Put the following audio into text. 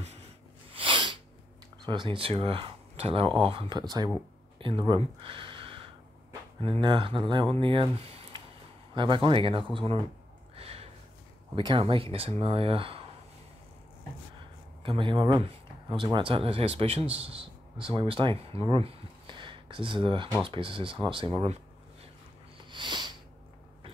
First, need to take that off and put the table in the room, and then lay it on the lay it back on it again. Of course, I want to. I'll be carrying on making this in my go make it in my room. Obviously, when I turn those exhibitions, this is the way we stay in my room, because this is a masterpiece. This is I like to see in my room.